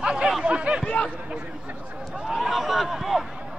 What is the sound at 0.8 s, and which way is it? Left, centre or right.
Speech, left.